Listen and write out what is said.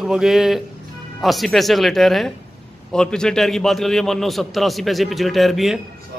लगभग 80 पैसे अगले टायर हैं और पिछले टायर की बात करें मानो 70-80 पैसे पिछले टायर भी हैं।